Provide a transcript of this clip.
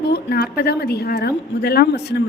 40ஆம் அதிகாரம் முதலாம் வசனம்.